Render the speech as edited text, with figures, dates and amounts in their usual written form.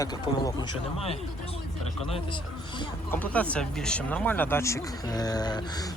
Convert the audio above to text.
Ніяких помилок, нічого немає. Ось, переконайтеся. Комплектація більш чим нормальна, датчик.